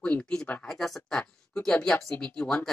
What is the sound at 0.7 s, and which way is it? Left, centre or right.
Speech, centre.